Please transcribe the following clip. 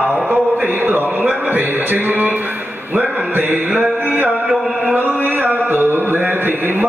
Tô Thị Tưởng, Nguyễn Thị Trinh, Nguyễn Thị Lê Nhung, Lưới Tử Lê Thị.